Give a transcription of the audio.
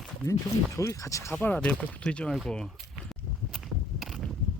닌 좀 저기 같이 가봐라. 내 옆에 붙어있지 말고.